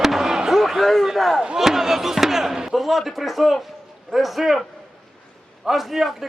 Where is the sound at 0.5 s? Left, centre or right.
Centre.